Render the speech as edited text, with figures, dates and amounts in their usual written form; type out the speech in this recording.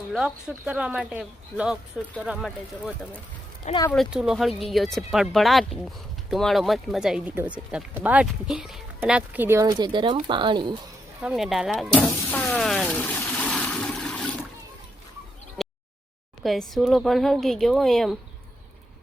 Vlog shoot કરવા માટે, vlog shoot કરવા માટે જુઓ તમે. અને આપણો ચૂલો હળગી ગયો છે ભડભડાટી, ધુમાડો મસ્ત મચાવી દીધો છે તબતબાટી. અને નાખી દેવાનું છે ગરમ પાણી. અમને ડાલા ગરમ પાણી. કઈ ચૂલો પણ હળગી ગયો હોય એમ.